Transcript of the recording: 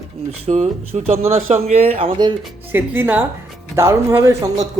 সুচন্দনার সঙ্গে আমাদের সেতলিনা দারুণভাবে সঙ্গত।